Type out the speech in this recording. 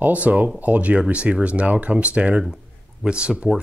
Also, all Geode receivers now come standard with support